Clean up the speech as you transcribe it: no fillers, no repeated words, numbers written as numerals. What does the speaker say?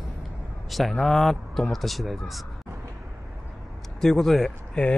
したいなと思った次第です。ということで、